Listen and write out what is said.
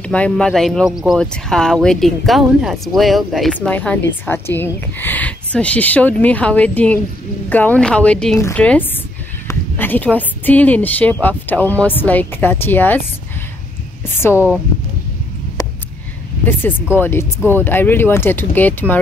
My mother-in-law got her wedding gown as well. Guys, my hand is hurting. So she showed me her wedding gown, her wedding dress, and it was still in shape after almost like 30 years. So this is God, it's God. I really wanted to get my